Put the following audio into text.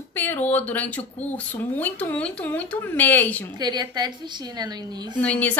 Superou durante o curso muito, muito, muito mesmo. Queria até desistir, né, no início. No início.